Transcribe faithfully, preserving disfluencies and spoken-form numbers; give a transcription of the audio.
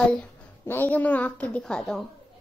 Maggi बना के दिखाता हूँ।